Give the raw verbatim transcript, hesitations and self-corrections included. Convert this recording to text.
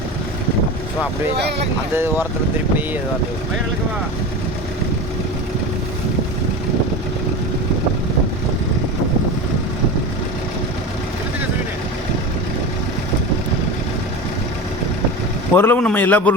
சும்மா அப்படியே தான் அந்த ஓரத்தில் திருப்பி அது வரல. ஓரளவு நம்ம எல்லா பொருளும்.